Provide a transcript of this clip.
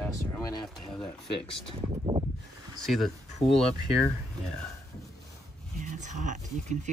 I'm gonna have to have that fixed. See the pool up here? Yeah. Yeah, it's hot. You can feel.